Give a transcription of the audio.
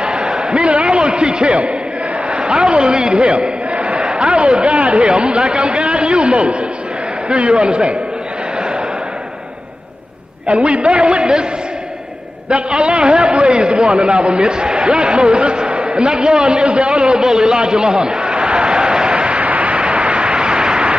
Meaning I will teach him. I will lead him. I will guide him like I'm guiding you, Moses. Do you understand? And we bear witness that Allah have raised one in our midst, like Moses, and that one is the Honorable Elijah Muhammad.